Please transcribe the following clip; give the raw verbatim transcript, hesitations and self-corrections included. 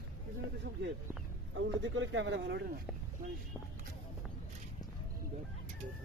পিছনে তো সব গেট, আর উল্টো দিক করে ক্যামেরা ভালো ওঠে না। মানে।